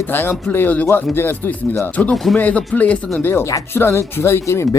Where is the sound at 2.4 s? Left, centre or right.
Left.